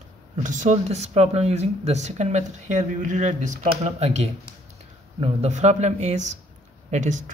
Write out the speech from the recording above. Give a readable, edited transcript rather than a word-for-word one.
To solve this problem using the second method, here we will rewrite this problem again. Now the problem is, it is.